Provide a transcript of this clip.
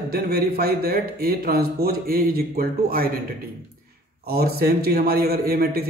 Then verify that A transpose A is equal to identity. और same चीज हमारी अगर ए मैट्रिक्स।